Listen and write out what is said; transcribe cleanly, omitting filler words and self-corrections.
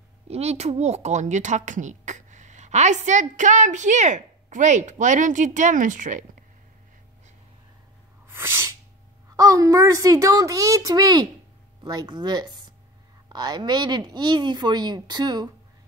You need to work on your technique. I said come here! Great, why don't you demonstrate? Oh, mercy, don't eat me! Like this. I made it easy for you, too.